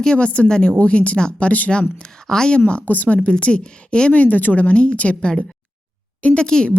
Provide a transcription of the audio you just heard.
వస్తుందని ఊహించిన పరశురాం ఆయమ్మ కుసుమను పిలిచి ఏమైందో చూడమని చెప్పాడు. ఇంతకీ.